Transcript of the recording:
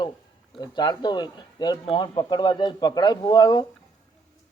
ચાલતો હોય ત્યારે મોહન પકડવા જાય, પકડાય ફુવારો?